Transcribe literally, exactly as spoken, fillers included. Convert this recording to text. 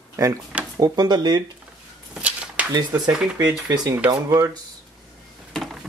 And open the lid. Place the second page facing downwards.